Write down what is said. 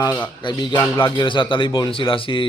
Kaibigan vlogger sa Talibon, sila si